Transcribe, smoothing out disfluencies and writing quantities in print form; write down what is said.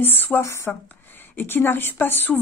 Soif et qui n'arrive pas souvent.